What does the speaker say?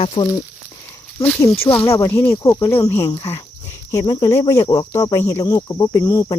ฝน มันถิ่มช่วงแล้วบัดทีนี้โคกก็เริ่มแห้งค่ะ เห็ดมันก็เลยบ่อยากออกต่อไปเห็ดละโงกก็บ่เป็นหมู่ปาน